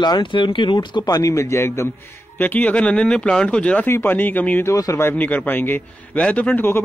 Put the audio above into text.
Plants है उनके roots को पानी मिल जाए एकदम, क्योंकि अगर नन्हे नन्हे प्लांट को जरा सी भी पानी की कमी हुई तो वो सर्वाइव नहीं कर पाएंगे। वैसे तो फ्रेंड्स कोको।